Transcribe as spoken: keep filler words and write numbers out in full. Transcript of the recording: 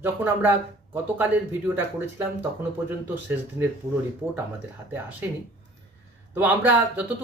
যখন আমরা গতকালের ভিডিওটা করেছিলাম, তখনও পর্যন্ত শেষ দিনের পুরো রিপোর্ট আমাদের হাতে আসেনি। তো আমরা যতটুকু